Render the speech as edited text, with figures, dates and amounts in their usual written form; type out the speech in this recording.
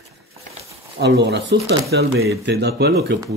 Allora, sostanzialmente, da quello che ho potuto